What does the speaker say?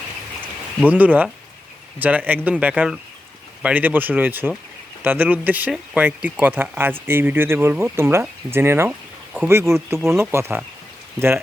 বন্ধুরা, যারা একদম বেকার বাড়িতে বসে রয়েছে তাদের উদ্দেশ্যে কয়েকটি কথা আজ এই ভিডিওতে বলবো, তোমরা জেনে নাও, খুবই গুরুত্বপূর্ণ কথা। যারা